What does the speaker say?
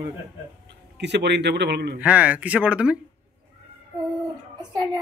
কিসে পড়ে ইন্টারভিউটা ভালো করে। হ্যাঁ, কিসে পড়ো তুমি?